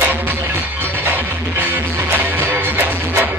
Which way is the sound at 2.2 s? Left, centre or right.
Right.